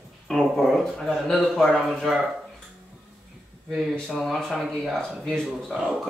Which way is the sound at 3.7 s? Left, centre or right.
Centre.